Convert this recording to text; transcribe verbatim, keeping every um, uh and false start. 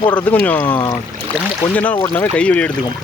போடுறது கொஞ்சம் ரொம்ப கொஞ்ச நேரம் ஓட்டினாவே கை வெளியே எடுத்துக்கும்.